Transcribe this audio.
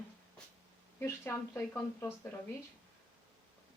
Już chciałam tutaj kąt prosty robić.